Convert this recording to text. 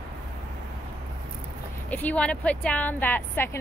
If you want to put down that second